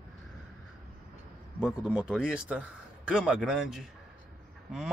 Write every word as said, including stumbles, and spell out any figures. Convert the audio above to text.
Banco do motorista, cama grande.